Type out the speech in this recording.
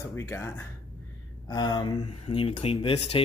What we got. I need to clean this table.